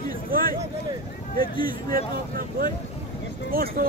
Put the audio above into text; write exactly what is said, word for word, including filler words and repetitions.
Qo'y, ikki yuz bergan qo'y. Boshqa.